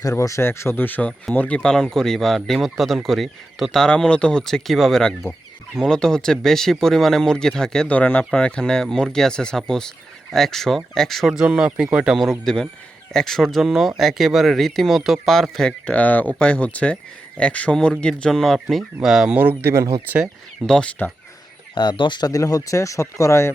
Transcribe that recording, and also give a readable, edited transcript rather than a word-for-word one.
বসে 100-200 মুরগি পালন করি বা ডিম উৎপাদন করি, তো তারা মূলত হচ্ছে কিভাবে রাখবো? মূলত হচ্ছে বেশি পরিমাণে মুরগি থাকে, ধরেন আপনার এখানে মুরগি আছে সাপোজ 100, 100-র জন্য আপনি কয়টা মোরগ দিবেন? 100-র জন্য একেবারে রীতিমতো পারফেক্ট উপায় হচ্ছে 100 মুরগির জন্য আপনি মোরগ দিবেন হচ্ছে 10টা। 10টা দিলে হচ্ছে শতকরায়।